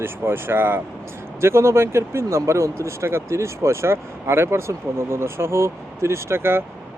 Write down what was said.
পয়সা। যে কোনো ব্যাংকের পিন নাম্বারে 29 টাকা 30 পয়সা, 2.5% প্রণোদনা সহ 30 টাকা।